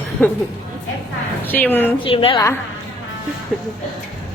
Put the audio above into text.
ชิมชิมได้ละ